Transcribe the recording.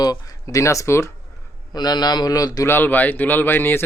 দিনাজপুর। ওনার নাম হলো দুলাল ভাই। দুলাল ভাই নিয়েছে।